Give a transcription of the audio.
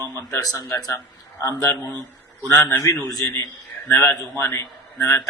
मतदारसंघाचा आमदार म्हणून पुन्हा नवीन ऊर्जेने, नव्या जोमाने, नव्या.